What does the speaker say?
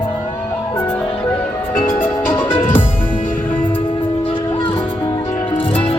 (no speech)